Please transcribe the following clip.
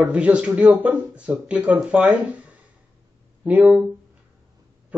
Visual Studio open, so click on File, New,